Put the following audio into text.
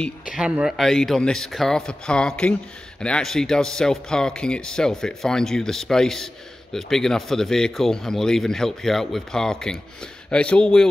Camera aid on this car for parking, and it actually does self-parking itself. It finds you the space that's big enough for the vehicle and will even help you out with parking. It's all-wheel.